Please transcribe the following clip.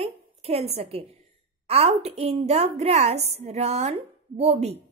खेल सके। Out in the grass ran Bobby.